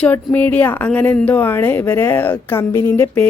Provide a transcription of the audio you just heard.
Short media അങ്ങനെ എന്തോ ആണ് ഇവരെ കമ്പനീന്റെ പേര്.